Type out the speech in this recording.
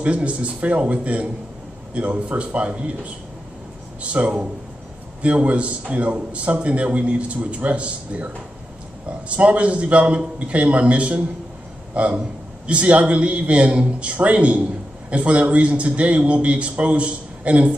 Businesses fail within the first 5 years. So there was something that we needed to address there. Small business development became my mission. You see, I believe in training, and for that reason, today we'll be exposed and informed.